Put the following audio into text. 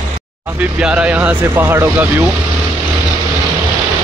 काफ़ी प्यारा यहाँ से पहाड़ों का व्यू।